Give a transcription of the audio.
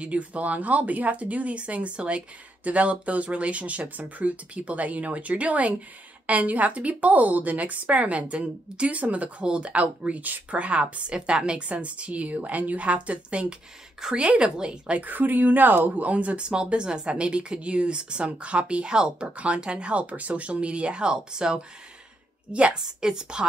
You do for the long haul, but you have to do these things to like develop those relationships and prove to people that you know what you're doing. And you have to be bold and experiment and do some of the cold outreach, perhaps, if that makes sense to you. And you have to think creatively, like who do you know who owns a small business that maybe could use some copy help or content help or social media help? So yes, it's possible.